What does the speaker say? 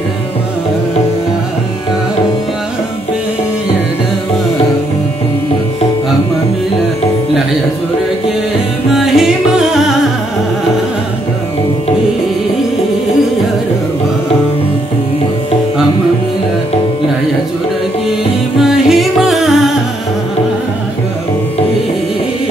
हम मिल लय सुर के महिमा हम मिल लय सुर की महिमा।